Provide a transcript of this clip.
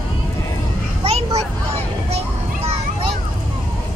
Rainbow star, rainbow star, rainbow.